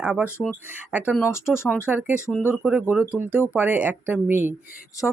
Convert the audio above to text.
আবার একটা নষ্ট সংসারকে সুন্দর করে গড়ে তুলতেও পারে একটা মেয়ে। সব।